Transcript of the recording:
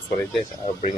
What I did. I'll bring.